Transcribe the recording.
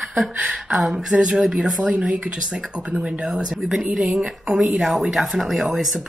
Because it is really beautiful. You know, you could just like open the windows. We've been eating, when we eat out, we definitely always support.